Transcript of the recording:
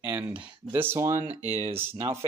And this one is now